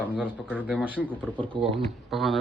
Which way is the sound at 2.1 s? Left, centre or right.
Centre.